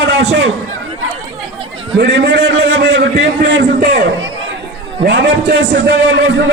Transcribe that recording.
అశోక్, మీరు ఇమీడియట్ గా మీ యొక్క టీం ప్లేయర్స్ తో వార్మప్ చేసి సిద్ధంగా ఉండవలసిందిగా.